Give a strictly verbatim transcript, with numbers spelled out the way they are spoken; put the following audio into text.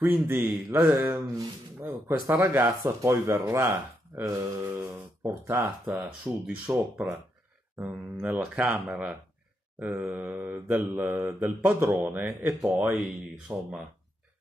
Quindi la, ehm, questa ragazza poi verrà eh, portata su di sopra eh, nella camera eh, del, del padrone e poi insomma.